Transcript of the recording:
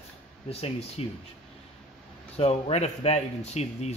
This thing is huge. So right off the bat, you can see that these